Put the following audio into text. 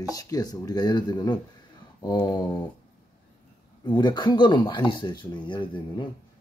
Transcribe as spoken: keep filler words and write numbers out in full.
쉽게 해서 우리가 예를 들면은 어 우리가 큰 거는 많이 써요. 저는 예를 들면은.